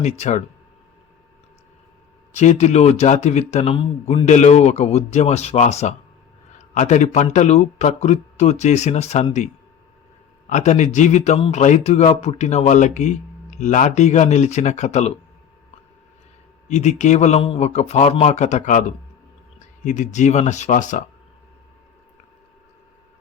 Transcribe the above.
ఇచ్చాడు. చేతిలో జాతి విత్తనం, గుండెలో ఒక ఉద్యమ శ్వాస. అతడి పంటలు ప్రకృతితో చేసిన సంధి. అతని జీవితం రైతుగా పుట్టిన వాళ్ళకి లాఠీగా నిలిచిన కథలు. ఇది కేవలం ఒక ఫార్మా కథ కాదు, ఇది జీవన శ్వాస.